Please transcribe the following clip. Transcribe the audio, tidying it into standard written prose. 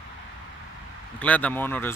Gledam ono.